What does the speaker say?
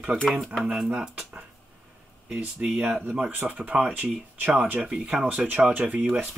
Plug in, and then that is the Microsoft proprietary charger, but you can also charge over USB.